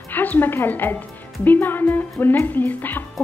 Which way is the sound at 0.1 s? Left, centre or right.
Left.